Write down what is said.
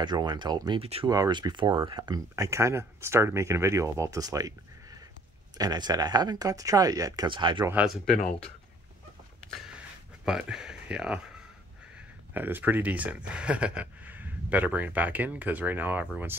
Hydro went out maybe 2 hours before. I kind of started making a video about this light. And I said, I haven't got to try it yet because hydro hasn't been out. But yeah, that is pretty decent. Better bring it back in because right now everyone's